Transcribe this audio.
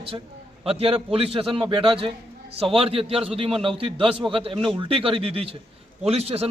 છે. અત્યારે પોલીસ સ્ટેશનમાં બેઠા છે. સવારથી અત્યાર સુધીમાં 9થી 10 વખત એમને ઉલટી કરી દીધી છે પોલીસ સ્ટેશન.